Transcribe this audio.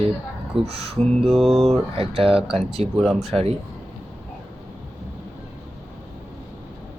খুব সুন্দর একটা কাঞ্চিপুরম শাড়ি।